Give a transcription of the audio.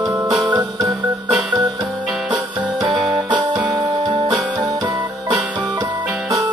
(no speech)